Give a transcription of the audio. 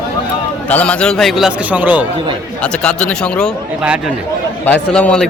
তাহলে মাজারুল ভাই, এগুলো আজকে সংগ্রহ? আচ্ছা, কার জন্য সংগ্রহ? এই ভাইয়ের জন্য। ভাই, আসসালামু আলাইকুম।